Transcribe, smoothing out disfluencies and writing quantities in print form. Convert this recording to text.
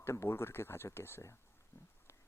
뭘 그렇게 가졌겠어요?